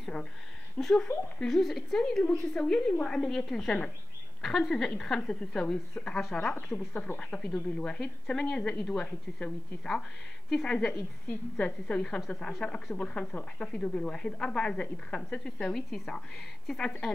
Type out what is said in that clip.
90. نشوفوا الجزء الثاني للمتساوية اللي هو عملية الجمع. 5 زائد 5 تساوي 10، أكتب الصفر وأحتفظ بالواحد. 8 زائد 1 تساوي 9، 9 زائد 6 تساوي 15، أكتب الخمسة وأحتفظ بالواحد. 4 زائد 5 تساوي 9، 9.